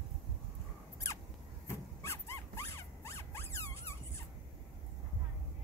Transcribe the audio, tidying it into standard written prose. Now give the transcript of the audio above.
(no speech)